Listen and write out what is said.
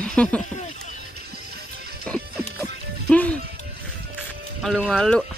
Malu-malu.